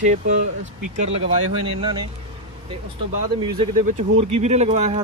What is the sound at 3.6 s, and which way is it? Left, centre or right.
Speech, centre.